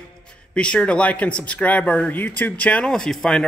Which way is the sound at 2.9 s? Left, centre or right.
Centre.